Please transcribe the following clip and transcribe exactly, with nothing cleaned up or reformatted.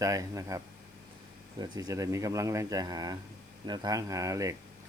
ใจนะครับ เพื่อที่จะได้มีกำลังแรงใจหาแนวทางหาเลข